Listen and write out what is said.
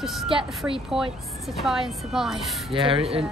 Just get the 3 points to try and survive. Yeah,